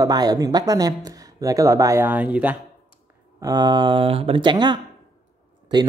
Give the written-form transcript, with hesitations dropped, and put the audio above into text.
Bài ở miền Bắc đó anh em, là cái loại bài gì ta, bánh trắng á. Thì.